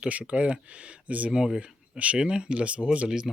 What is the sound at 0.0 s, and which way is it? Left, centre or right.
Speech, right.